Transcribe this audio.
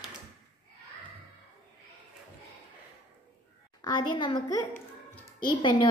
ആദ്യം നമുക്ക് ഈ പെന്ന്.